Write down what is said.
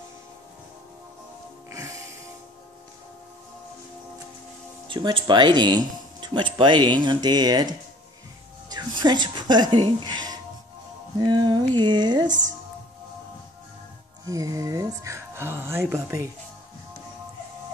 Too much biting. Too much biting on Dad. Too much biting. No, yes. Yes. Oh, hi, puppy.